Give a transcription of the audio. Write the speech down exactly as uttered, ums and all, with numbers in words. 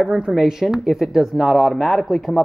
Information, if it does not automatically come up.